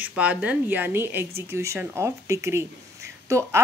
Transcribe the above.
निष्पादन यानी execution of decree. तो अब।